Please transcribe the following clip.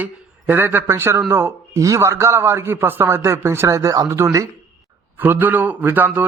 ఏదైతే పెన్షన్ ఉందో ఈ వర్గాల వారికి ప్రస్తుతం అయితే పెన్షన్ అయితే అందుతుంది. వృద్ధులు, వితంతువులు.